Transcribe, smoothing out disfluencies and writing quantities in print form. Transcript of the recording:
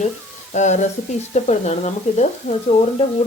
Recipe ഇഷ്ടപ്പെടുന്നതാണ്. നമുക്കിത് ചോറിന്റെ കൂടെ.